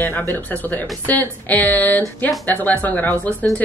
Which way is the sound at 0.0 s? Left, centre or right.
Left.